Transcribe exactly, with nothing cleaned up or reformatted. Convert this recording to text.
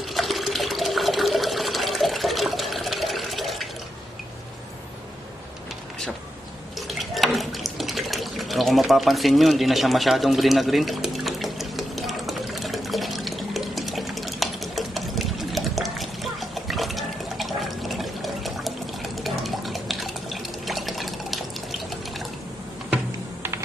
So kung mapapansin nyo, hindi na siya masyadong green na green.